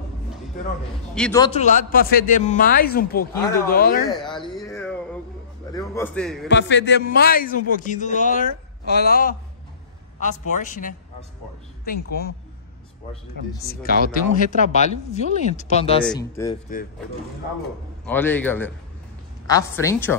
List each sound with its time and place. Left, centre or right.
1.1 s a man's voice: centre; by 4.0 s left
4.1 s speech: centre
4.6 s a sound: centre
5.8 s a man's voice: centre
6.5 s a man's voice: left
10.5 s a man's voice: left
13.7 s a man's voice: left
18.0 s a man's voice: centre